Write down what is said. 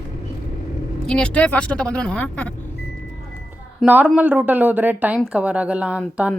ಇನ್ನು ಎಷ್ಟೇ ಫಾಸ್ಟ್ ಅಂತ ಬಂದ್ರು ನಾರ್ಮಲ್ ರೂಟಲ್ಲಿ ಹೋದರೆ ಟೈಮ್ ಕವರ್ ಆಗಲ್ಲ ಅಂತ.